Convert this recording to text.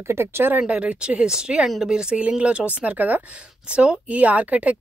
Architecture and rich history. And మీరు సీలింగ్లో చూస్తున్నారు కదా, సో ఈ ఆర్కిటెక్చర్.